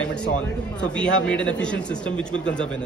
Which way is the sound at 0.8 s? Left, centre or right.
Centre.